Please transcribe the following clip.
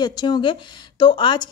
अच्छे होंगे। तो आज।